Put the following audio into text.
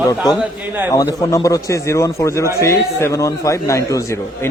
.com। আমাদের ফোন নম্বর হচ্ছে 01403715920। এই।